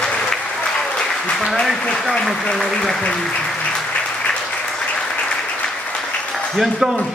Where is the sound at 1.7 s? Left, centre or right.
Centre.